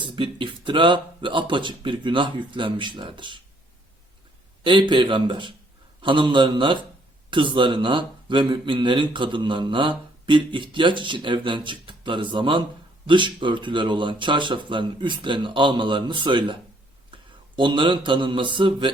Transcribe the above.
Bir iftira ve apaçık bir günah yüklenmişlerdir. Ey Peygamber! Hanımlarına, kızlarına ve müminlerin kadınlarına bir ihtiyaç için evden çıktıkları zaman dış örtüler olan çarşaflarını üstlerine almalarını söyle. Onların tanınması ve